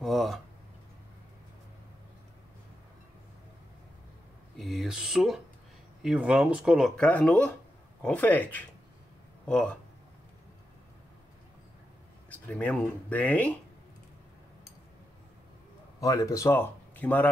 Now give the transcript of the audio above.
Ó. Isso. E vamos colocar no confete. Ó. Esprememos bem. Olha, pessoal, que maravilha.